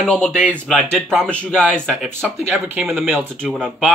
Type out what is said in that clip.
Normal days, but I did promise you guys that if something ever came in the mail to do an unboxing.